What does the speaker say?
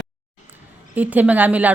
इथे मग आम्ही लाडू.